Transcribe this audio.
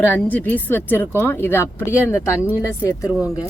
ஒரு 5 பீஸ் வச்சிருக்கோம். இதை அப்படியே அந்த தண்ணியில சேர்த்துருவோங்க.